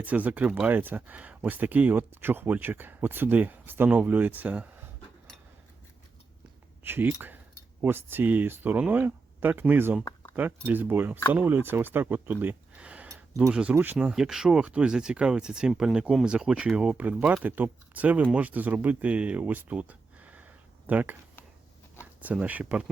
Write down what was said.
Закривається ось такий от чохольчик. От сюди встановлюється чік. Ось цією стороною, так, низом, так, різьбою. Встановлюється ось так от туди. Дуже зручно. Якщо хтось зацікавиться цим пальником і захоче його придбати, то це ви можете зробити ось тут. Так. Це наші партнери.